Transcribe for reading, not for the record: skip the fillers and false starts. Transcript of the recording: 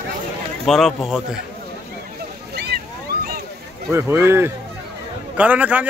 बर्फ बहुत है। ओए होए करो ना खाएंगे।